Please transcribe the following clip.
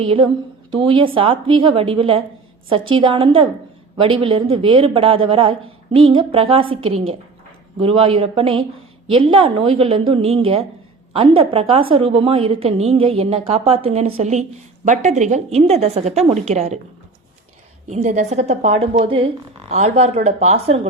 தூய சாத்வீக வடிவில் சச்சிதானந்த வடிவிலிருந்து வேறுபடாதவராய் நீங்க பிரகாசிக்கிறீங்க. குருவாயூரப்பனே, எல்லா நோய்கள்லேருந்தும் நீங்க அந்த பிரகாச ரூபமா இருக்க நீங்க என்னை காப்பாத்துங்கன்னு சொல்லி பட்டதிரிகள் இந்த தசகத்தை முடிக்கிறாரு. இந்த தசகத்தை பாடும்போது ஆழ்வார்களோட பாசுரங்களும்.